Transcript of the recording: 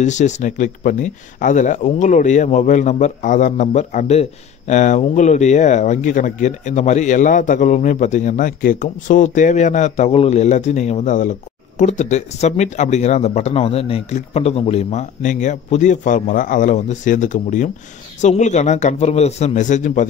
ரிஜிஸ்ட்ரேஷனை click பண்ணி அதில் உங்களுடைய mobile number, Aadhaar number and உங்களுடைய வங்கி கணக்கு எண், இந்த மாதிரி எல்லா தகவலுமே பார்த்தீங்கன்னா கேட்கும். ஸோ தேவையான தகவல்கள் எல்லாத்தையும் நீங்கள் வந்து அதில் கொடுத்துட்டு சப்மிட் அப்படிங்கிற அந்த பட்டனை வந்து நீங்கள் கிளிக் பண்ணுறது மூலிமா நீங்கள் புதிய ஃபார்மராக அதில் வந்து சேர்ந்துக்க முடியும். ஸோ உங்களுக்கான கன்ஃபர்மேஷன் மெசேஜும்.